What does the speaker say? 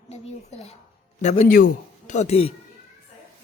W คืออะไร W โทษที